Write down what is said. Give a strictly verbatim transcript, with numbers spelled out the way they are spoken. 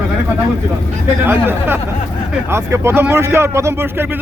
কথা বলছিল। আজকে প্রথম পুরস্কার, প্রথম পুরস্কার।